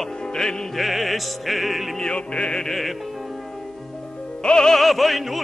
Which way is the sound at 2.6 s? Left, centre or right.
Centre.